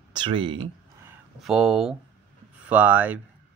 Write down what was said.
3, 4, 5.